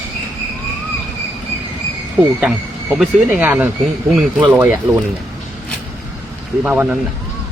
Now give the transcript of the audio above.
ถูกจัง ผมไปซื้อในงานน่ะถุงหนึ่งถุงละ100อ่ะโลหนึ่งอ่ะ ซื้อมาวันนั้นน่ะ